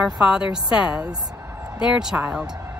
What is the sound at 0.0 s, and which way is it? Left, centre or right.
A woman's voice, centre.